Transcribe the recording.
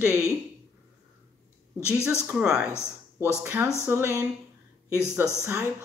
Today, Jesus Christ was counseling his disciples.